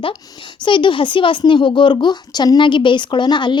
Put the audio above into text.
So ಇದು ಹಸಿ ವಾಸನೆ ಹೋಗೋವರೆಗೂ ಚೆನ್ನಾಗಿ ಬೇಯಿಸ್ಕೊಳ್ಳೋಣ. ಅಲ್ಲಿ.